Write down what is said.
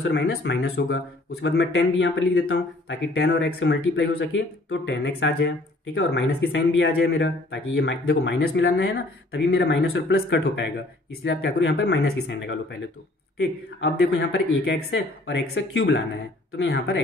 और minus minus होगा। उसके बाद मैं 10 भी यहाँ पर लिख देता हूँ ताकि 10 और x से मल्टीप्लाई हो सके तो 10x आ जाए, ठीक है, और माइनस की साइन भी आ जाए मेरा, ताकि ये देखो माइनस मिलाना है ना तभी मेरा माइनस और प्लस कट हो पाएगा, इसलिए आप क्या करो यहाँ पर माइनस की साइन लगा लो पहले तो, ठीक। अब देखो यहाँ पर एक एक्स है और एक्स का क्यूब लाना है, तो मैं यहाँ पर